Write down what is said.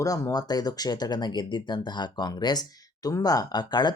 135 ಕ್ಷೇತ್ರಗಳನ್ನ ಗೆದ್ದಿದ್ದಂತಹ ಕಾಂಗ್ರೆಸ್ ತುಂಬ ಕಳಪೆ.